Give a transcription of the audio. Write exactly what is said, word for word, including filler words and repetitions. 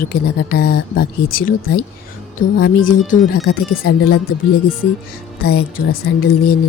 কেনাকাটা বাকি ছিল তাই। তো আমি যেহেতু ঢাকা থেকে স্যান্ডেল আনতে ভুলে গেছি, তাই এক জোড়া স্যান্ডেল নিয়ে নিলাম।